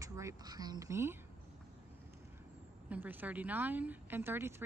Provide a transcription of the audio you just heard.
Right behind me, number 39 and 33.